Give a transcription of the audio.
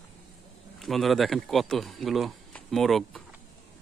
বন্ধুরা দেখেন কতগুলো মোরগ।